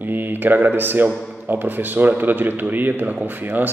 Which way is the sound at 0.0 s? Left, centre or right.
Right.